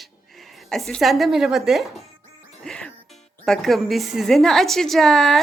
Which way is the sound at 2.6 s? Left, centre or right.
Centre.